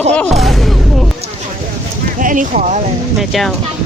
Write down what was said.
เฮ้ยอันนี้ขออะไร แม่เจ้า